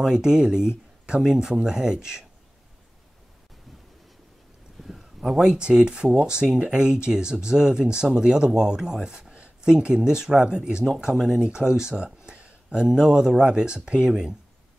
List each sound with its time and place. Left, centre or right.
0.0 s speech: centre
4.8 s speech: centre